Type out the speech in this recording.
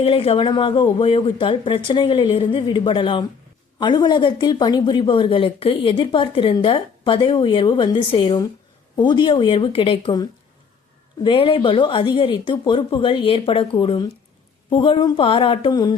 கவனமாக உபயோகித்தால் பிரச்சனைகளிலிருந்து விடுபடலாம். அலுவலகத்தில் பணிபுரிபவர்களுக்கு எதிர்பார்த்திருந்த பதவி உயர்வு வந்து சேரும். ஊதிய உயர்வு கிடைக்கும். வேலை பளு அதிகரித்து பொறுப்புகள் ஏற்படக்கூடும். புகழும் பாராட்டும்.